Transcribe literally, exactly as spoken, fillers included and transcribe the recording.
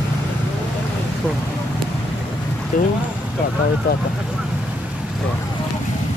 Tuh, tuh nggak tahu itu apa. Tuh.